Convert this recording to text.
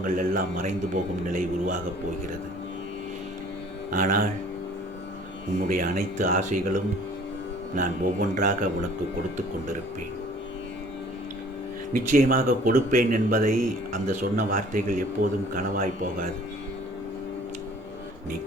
எல்லாம் மறைந்து போகும் நிலை உருவாகப் போகிறது. ஆனால் உன்னுடைய அனைத்து ஆசைகளும் நான் ஒவ்வொன்றாக உனக்கு கொடுத்து கொண்டிருப்பேன். நிச்சயமாக கொடுப்பேன் என்பதை அந்த சொன்ன வார்த்தைகள் எப்போதும் கனவாய் போகாது. நீ